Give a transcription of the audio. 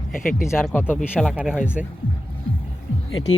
এক একটি জার কত বিশাল আকারে হয়েছে। এটি।